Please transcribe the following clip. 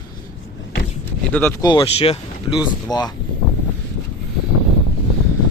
І додатково ще плюс 2.